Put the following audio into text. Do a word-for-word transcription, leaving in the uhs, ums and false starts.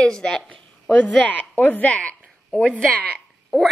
Is that, or that, or that, or that, or